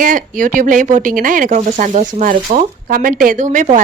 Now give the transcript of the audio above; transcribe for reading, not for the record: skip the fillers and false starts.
யூடியூப்லேயும் போட்டிங்கன்னா எனக்கு ரொம்ப சந்தோஷமாக இருக்கும். கமெண்ட் எதுவுமே.